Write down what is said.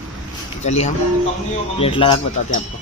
चलिए हम प्लेट लगा के बताते हैं आपको।